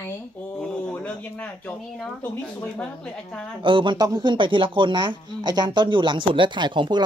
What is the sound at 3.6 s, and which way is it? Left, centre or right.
Speech, right.